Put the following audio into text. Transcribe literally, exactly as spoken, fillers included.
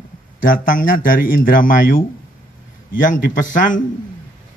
Datangnya dari Indramayu yang dipesan.